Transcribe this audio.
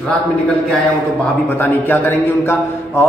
रात में निकल के आया हूँ तो भाभी पता नहीं क्या करेंगे उनका। और।